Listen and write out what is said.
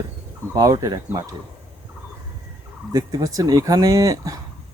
বাউটের এক মাঠে। দেখতে পাচ্ছেন এখানে।